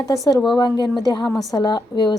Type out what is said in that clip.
आता सर्व वांग्यांमध्ये हा मसाला व्यवस्थित.